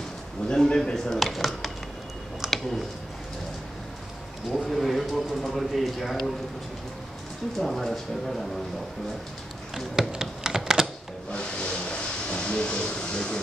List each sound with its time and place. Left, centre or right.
0.5 s speech: centre
2.4 s a sound: centre
4.5 s a sound: centre
7.5 s speech: centre
9.8 s computer keyboard: centre
11.3 s vehicle: centre